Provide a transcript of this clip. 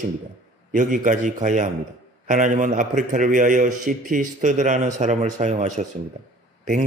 여기까지 가야 합니다. 하나님은 아프리카를 위하여 C.T. 스터드라는 사람을 사용하셨습니다.